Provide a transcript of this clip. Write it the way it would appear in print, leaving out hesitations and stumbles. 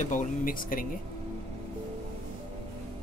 Bowl में mix करेंगे।